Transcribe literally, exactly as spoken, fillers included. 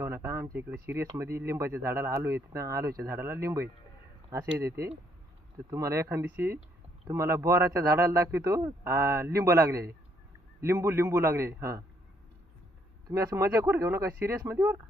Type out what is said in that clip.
घेऊ नका. आमच्या इकडे सिरियसमध्ये लिंबाच्या झाडाला आलो येते ना, आलोच्या झाडाला लिंब येते, असं येते ते. तर तुम्हाला एखाद दिवशी तुम्हाला बोराच्या झाडाला दाखवतो, आ, लिंब लागले, लिंबू लिंबू लागले. हां, तुम्ही असं मजा करू घेऊ नका, सिरियसमध्ये बरं का.